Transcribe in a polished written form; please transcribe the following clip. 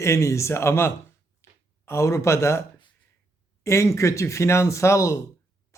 En iyisi ama Avrupa'da en kötü finansal.